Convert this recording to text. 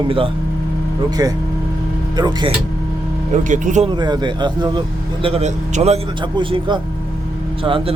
겁니다. 이렇게 이렇게 이렇게 두 손으로 해야 돼. 아, 한 손으로 내가 전화기를 잡고 있으니까 잘 안 되네.